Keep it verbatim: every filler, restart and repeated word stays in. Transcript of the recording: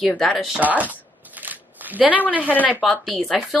Give that a shot. Then I went ahead and I bought these. I feel